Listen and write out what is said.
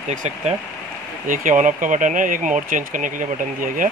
देख सकते हैं। एक ही ऑन ऑफ का बटन है, एक मोड चेंज करने के लिए बटन दिया गया।